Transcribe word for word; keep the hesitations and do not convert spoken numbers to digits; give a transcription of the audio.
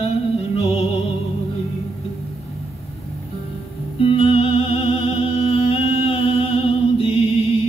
Noite. Não.